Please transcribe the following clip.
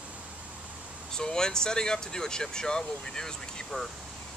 So when setting up to do a chip shot, what we do is we keep our